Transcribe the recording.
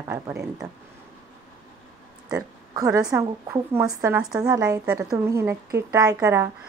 संध्याकाळपर्यंत. तर खरं सांगू, खूप मस्त नाश्ता झाला आहे. तर तुम्हीही नक्की ट्राय करा.